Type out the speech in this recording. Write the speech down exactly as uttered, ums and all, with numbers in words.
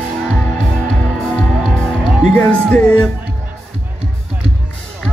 You gotta step.